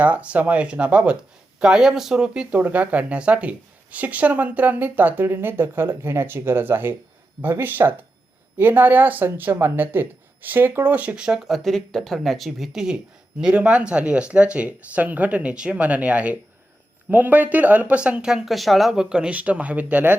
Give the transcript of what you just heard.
समायोजनाबाबत कायमस्वरूपी तोडगा काढण्यासाठी शिक्षण मंत्र्यांनी तातडीने दखल घेण्याची गरज आहे. भविष्यात येणाऱ्या संच मान्यतेत शेकडो शिक्षक अतिरिक्त ठरण्याची भीतीही निर्माण झाली असल्याचे संघटनेचे म्हणणे आहे. मुंबईतील अल्पसंख्याक शाळा व कनिष्ठ महाविद्यालयात.